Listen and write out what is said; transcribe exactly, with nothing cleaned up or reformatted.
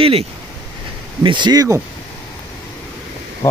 Me sigam.